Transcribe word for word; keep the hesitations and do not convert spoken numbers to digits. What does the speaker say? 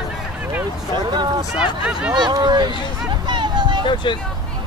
Coming from the side. No hurry. Coaches.